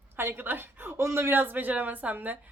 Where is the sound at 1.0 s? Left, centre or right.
Right.